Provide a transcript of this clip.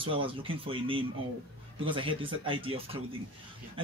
So I was looking for a name, or because I had this idea of clothing.